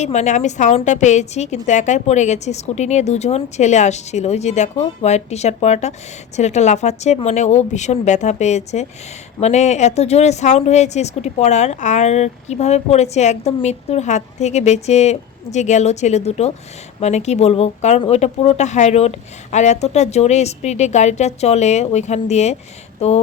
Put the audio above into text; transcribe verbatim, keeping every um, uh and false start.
মানে আমি সাউন্ডটা পেয়েছি, কিন্তু একাই পড়ে গেছি। স্কুটি নিয়ে দুজন ছেলে আসছিল, ওই যে দেখো white T shirt পরাটা ছেলেটা লাফাচ্ছে, মানে ও ভীষণ ব্যথা পেয়েছে। মানে এত জোরে সাউন্ড হয়েছে স্কুটি পড়ার, আর কিভাবে পড়েছে, একদম মৃত্যুর হাত থেকে বেঁচে যে গেল ছেলে দুটো, মানে কি বলবো। কারণ ওইটা পুরোটা হাই রোড, আর এতটা জোরে স্পিডে গাড়িটা চলে ওইখান দিয়ে, তো।